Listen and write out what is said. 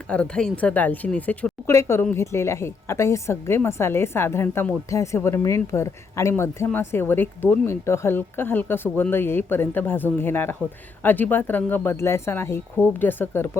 अर्धा इंच दालचिनीचे छोटे तुकडे करून घेतलेले आहे. आता हे सगळे मसाले साधारणतः मोठ्या आचेवर मिनिटभर आणि मध्यम आचेवर 1-2 मिनटं हलका हलका सुगंध येईपर्यंत भाजून घेणार आहोत. अजिबात रंग बदलायचा नाही, खूप जास्त करप.